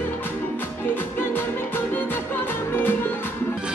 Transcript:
Que engañarme con mi mejor amiga.